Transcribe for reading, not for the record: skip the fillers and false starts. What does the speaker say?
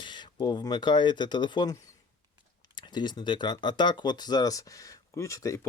Вмикаєте телефон, тріснете екран. А так, от зараз включите і.